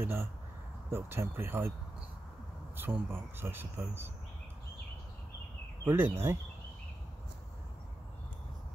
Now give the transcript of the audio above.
In a little temporary hide swarm box, I suppose. Brilliant, eh?